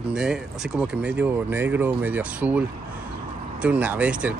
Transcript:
Así como que medio negro, medio azul. Es una bestia el